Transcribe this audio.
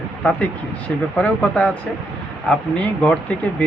তাতে কি, সে ব্যাপারেও কথা আছে। আপনি ঘর থেকে।